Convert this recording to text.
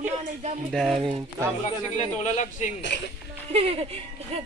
Ang daming Lalagsing nito, lalagsing.